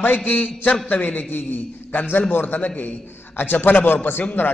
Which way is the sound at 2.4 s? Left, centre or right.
Left.